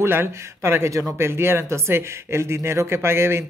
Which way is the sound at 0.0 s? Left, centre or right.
Right.